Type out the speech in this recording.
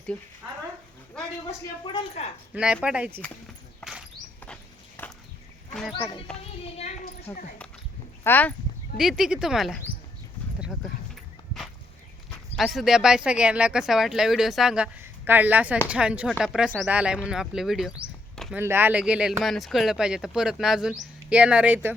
गाडी बसल्या पडल का? नाही पडायची, नाही पडायची. हो का? हा देते की तुम्हाला. तर हो का, असू द्या, बाय सगळ्यांना. कसा वाटला व्हिडिओ सांगा. काढला असा छान छोटा प्रसाद आलाय म्हणून आपला व्हिडिओ. म्हणलं आलं गेलेलं माणूस कळलं पाहिजे. तर परत ना अजून येणार आहे. तर.